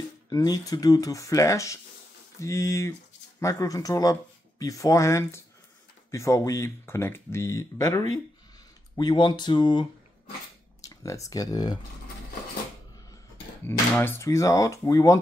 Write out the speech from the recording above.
Need to do to flash the microcontroller beforehand, before we connect the battery. We want to, let's get a nice tweezer out. We want